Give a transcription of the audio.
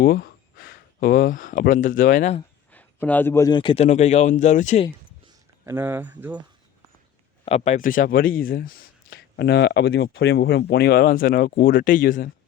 હવે આપણે અંદર જવાય ના, પણ આજુબાજુના ખેતરનો કંઈક આવો નજારો છે. અને જો આ પાઇપ તો સાફ ભરી ગઈ છે અને આ બધી મગફળી બફળી પાણી વાળવાનું છે અને હવે કૂવો દટાઈ ગયો છે.